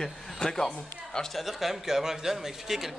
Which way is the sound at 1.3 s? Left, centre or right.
Centre.